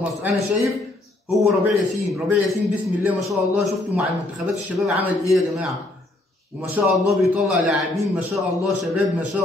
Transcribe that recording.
مصر. أنا شايف هو ربيع ياسين. ربيع ياسين بسم الله ما شاء الله، شفتوا مع المنتخبات الشباب عمل إيه يا جماعة، وما شاء الله بيطلع لاعبين ما شاء الله شباب ما شاء.